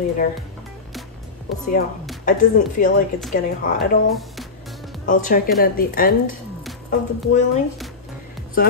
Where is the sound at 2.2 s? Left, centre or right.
Left.